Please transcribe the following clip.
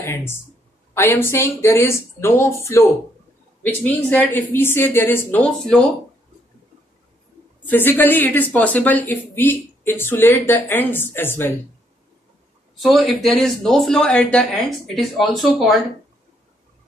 Ends. I am saying there is no flow, which means that if we say there is no flow, physically it is possible if we insulate the ends as well. So if there is no flow at the ends, it is also called